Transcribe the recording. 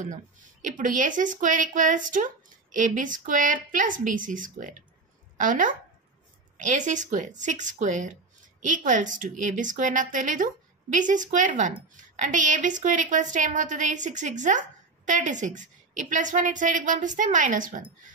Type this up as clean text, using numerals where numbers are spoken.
ఇప్పుడు AC square equals to AB square plus BC square, అవునా? AC square 6 square equals to AB square నాకు తెలీదు, BC square 1. అంటే AB square equals to ఏమవుతుంది? 6 6 36. ఈ plus 1 ఇటు సైడ్కి పంపిస్తే -1.